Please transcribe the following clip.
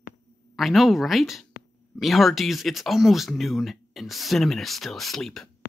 I know, right? Me hearties, it's almost noon, and Cinnamon is still asleep.